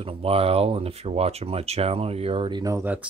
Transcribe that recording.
In a while, and if you're watching my channel, you already know that's